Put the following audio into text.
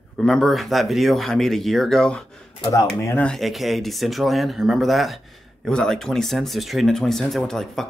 Remember that video I made a year ago about Mana, aka Decentraland? Remember that? It was at like 20 cents. It was trading at 20 cents. It went to like fucking